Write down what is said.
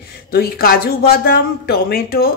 তো এই কাজু বাদাম, টমেটো।